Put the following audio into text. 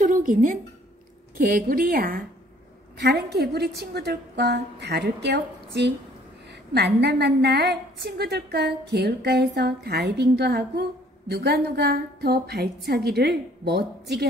초록이는 개구리야. 다른 개구리 친구들과 다를 게 없지. 만날 만날 친구들과 개울가에서 다이빙도 하고 누가 누가 더 발차기를 멋지게.